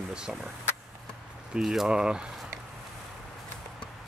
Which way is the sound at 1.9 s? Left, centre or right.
Centre.